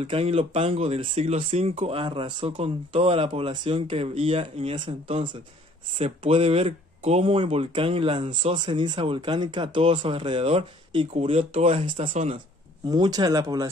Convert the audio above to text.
Volcán Ilopango del siglo V arrasó con toda la población que había en ese entonces. Se puede ver cómo el volcán lanzó ceniza volcánica a todo su alrededor y cubrió todas estas zonas. Mucha de la población.